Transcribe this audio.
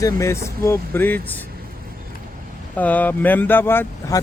છે મેશ્વો બ્રિજ, મહેમદાવાદ.